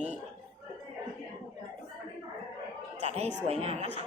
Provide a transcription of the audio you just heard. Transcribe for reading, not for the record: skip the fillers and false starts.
จัดให้สวยงามนะคะ